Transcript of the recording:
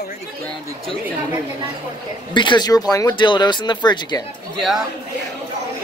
Already grounded. Because you were playing with dildos in the fridge again. Yeah.